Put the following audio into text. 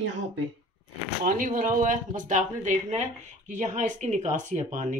यहाँ पे पानी भरा हुआ है, बस आपने देखना है कि यहाँ इसकी निकासी है पानी।